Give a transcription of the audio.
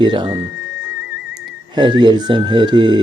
Bir an. Her yer zemheri.